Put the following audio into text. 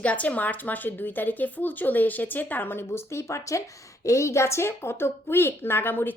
গাছে মার্চ মাসের 2 তারিখে ফুল চলে এসেছে, তার মানে বুঝতেই পারছেন এই গাছে কত কুইক নাগামরিচ।